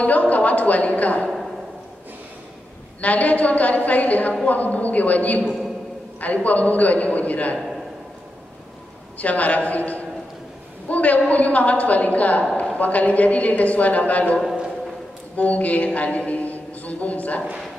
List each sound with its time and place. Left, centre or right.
0.0 s a woman's voice: left
3.0 s a woman's voice: left
5.4 s a man's voice: centre
6.2 s a woman's voice: left
7.5 s a sound: centre
9.2 s a woman's voice: left